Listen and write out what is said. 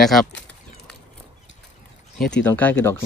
นะครับ เห็ดที่ต้องการคือดอก